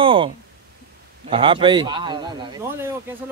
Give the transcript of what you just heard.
Ajá, Pey. No, le digo que eso.